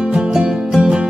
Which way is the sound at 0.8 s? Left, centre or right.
Right.